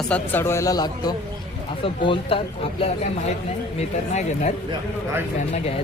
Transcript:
असाच चढवायला लागतो असं बोलतात, आपल्याला काय माहित नाही. मी तर नाही घेणार, त्यांना घ्यायचं.